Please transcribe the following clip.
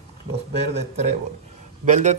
Los verdes trébol. Verde.